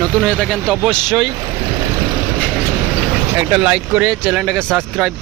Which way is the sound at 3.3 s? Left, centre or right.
Centre.